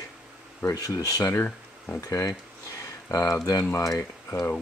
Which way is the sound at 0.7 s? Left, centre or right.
Left.